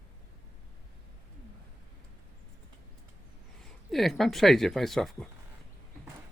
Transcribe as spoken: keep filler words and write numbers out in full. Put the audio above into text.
Nie, niech pan przejdzie, panie Sławku.